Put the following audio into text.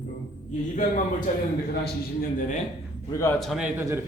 이게 200만 불짜리였는데 그 당시 20년 전에 우리가 전에 있던 자리.